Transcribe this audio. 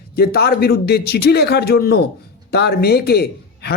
যে তার বিরুদ্ধে চিঠি লেখার জন্য তার মেয়েকে।